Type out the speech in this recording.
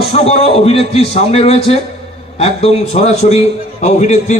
প্রশ্ন করো, অভিনেত্রীর সামনে রয়েছে, একদম সরাসরি অভিনেত্রী।